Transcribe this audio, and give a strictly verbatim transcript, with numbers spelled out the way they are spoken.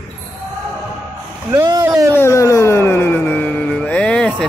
Lo lo lo lo lo lo lo lo lo lo. Eh,